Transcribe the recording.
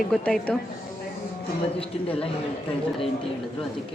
ಗೊತ್ತಾಯಿತು? ತುಂಬ ದಿವಸದಿಂದ ಎಲ್ಲ ಹೇಳ್ತಾ ಇದ್ದಾರೆ ಅಂತ ಹೇಳಿದ್ರು, ಅದಕ್ಕೆ.